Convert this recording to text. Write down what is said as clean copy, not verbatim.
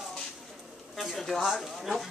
Do I? Nope.